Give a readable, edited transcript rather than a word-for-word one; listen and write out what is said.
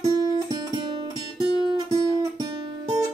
(no speech)